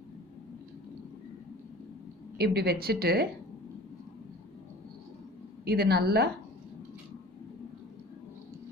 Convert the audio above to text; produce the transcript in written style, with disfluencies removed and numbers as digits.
இப்படி வச்சுட்டு இது நல்லா